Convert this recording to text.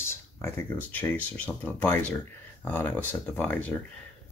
I think it was Chase or something, Visor. That was set to Visor.